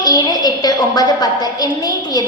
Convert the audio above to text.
7, 8, 9, 10 എന്നീ തീയതി.